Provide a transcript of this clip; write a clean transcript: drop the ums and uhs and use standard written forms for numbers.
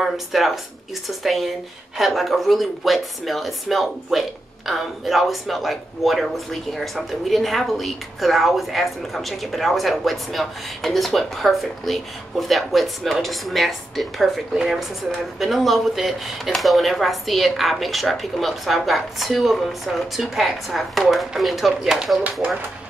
That I used to stay in had like a really wet smell. It smelled wet. It always smelled like water was leaking or something. We didn't have a leak because I always asked them to come check it, but it always had a wet smell, and this went perfectly with that wet smell. It just masked it perfectly, and ever since then I've been in love with it. And so whenever I see it, I make sure I pick them up. So I've got two of them, so two packs. So I have four. I mean, total, yeah, total of four.